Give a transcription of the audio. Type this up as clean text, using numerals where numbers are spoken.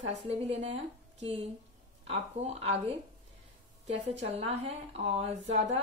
फैसले भी लेने हैं कि आपको आगे कैसे चलना है और ज्यादा।